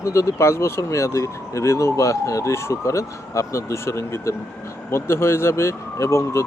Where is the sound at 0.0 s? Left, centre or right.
Left.